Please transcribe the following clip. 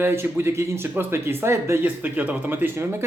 чи будь-який інший просто який сайт, де є такі от автоматичні вимикачі.